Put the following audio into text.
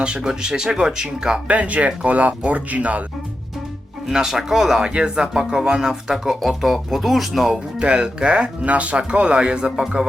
Naszego dzisiejszego odcinka będzie Cola Original. Nasza cola jest zapakowana w taką oto podłużną butelkę. Nasza cola jest zapakowana